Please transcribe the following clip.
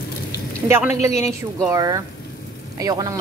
Hindi ako naglagay ng sugar. Ayoko ng